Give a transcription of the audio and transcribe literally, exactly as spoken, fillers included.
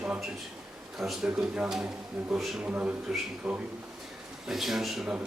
Przebaczyć każdego dnia najgorszemu nawet grzesznikowi, najcięższym nawet.